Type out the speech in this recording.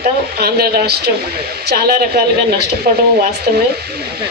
ఆంధ్ర రాష్ట్రం చాలా రకాలుగా నష్టపోవడం వాస్తవమే.